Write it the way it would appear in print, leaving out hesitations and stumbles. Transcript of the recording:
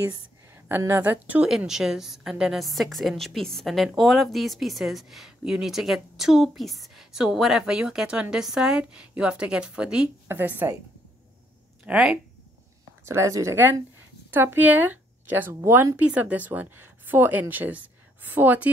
Another 2 inches, and then a 6-inch piece. And then all of these pieces, you need to get 2 pieces. So whatever you get on this side, you have to get for the other side. All right, so let's do it again. Top here, just one piece of this one, 4 inches, 40.